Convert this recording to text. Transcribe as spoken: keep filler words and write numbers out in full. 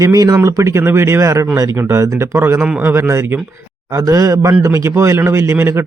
ഈ മീൻ നമ്മൾ പിടിക്കുന്ന വീഡിയോ വേറെ ഇടണമായിരിക്കും കേട്ടോ. ഇതിന്റെ പുറകെ നമ്മ വരുന്നതായിരിക്കും. അത് ബണ്ടുമയ്ക്ക് പോയാലാണ് വലിയ മീൻ.